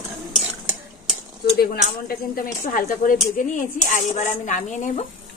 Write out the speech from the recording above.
তো দেখুন, আমন্ডটা কিন্তু আমি একটু হালকা করে ভেজে নিয়েছি, আর এবার আমি নামিয়ে নেব।